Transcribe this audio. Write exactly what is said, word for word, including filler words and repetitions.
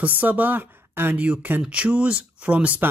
في الصباح، and you can choose from Spanish.